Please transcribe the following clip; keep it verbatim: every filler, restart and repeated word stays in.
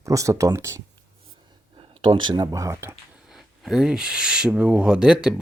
Просто тонкий. Тонший набагато. І щоб угодити.